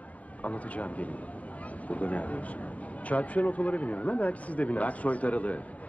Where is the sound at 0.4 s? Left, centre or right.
Left.